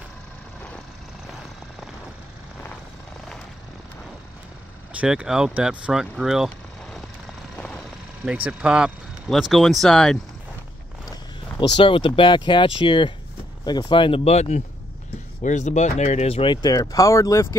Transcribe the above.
Check out that front grille. Makes it pop. Let's go inside. We'll start with the back hatch here. If I can find the button. Where's the button? There it is right there. Powered lift.